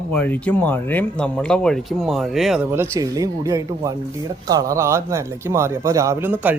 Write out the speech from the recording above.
വഴിക്ക് മഴയും നമ്മളുടെ വഴിക്ക് മഴയും അതുപോലെ ചെളിയും കൂടിയായിട്ട് വണ്ടിയുടെ കളർ ആ നിലയ്ക്ക് മാറി. അപ്പോൾ രാവിലെ ഒന്ന്.